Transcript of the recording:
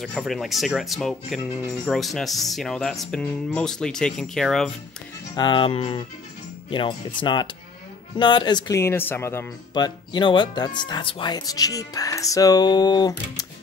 They're covered in like cigarette smoke and grossness. You know, that's been mostly taken care of. You know, it's not as clean as some of them, but you know what? That's why it's cheap. So.